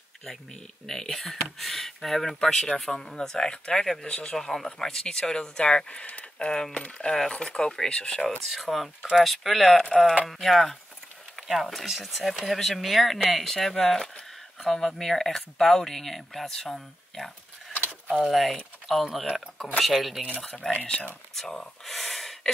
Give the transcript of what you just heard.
Lijkt me, nee. We hebben een pasje daarvan omdat we eigen bedrijf hebben, dus dat is wel handig. Maar het is niet zo dat het daar goedkoper is of zo. Het is gewoon qua spullen, ja, wat is het? Hebben ze meer? Nee, ze hebben gewoon wat meer echt bouwdingen in plaats van, ja, allerlei andere commerciële dingen nog erbij en zo. Het zal wel.